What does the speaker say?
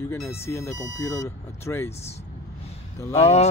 You're gonna see in the computer a trace. The lines.